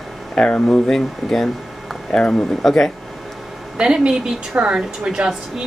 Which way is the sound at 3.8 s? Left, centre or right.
Centre.